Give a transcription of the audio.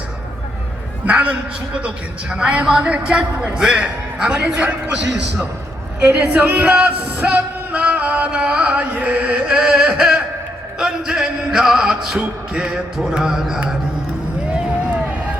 나는 죽어도 괜찮아. I am on their death list. 왜? 나는 What is it? 갈 곳이 있어. It is okay. 낯선 나라에 언젠가 주께 돌아가리.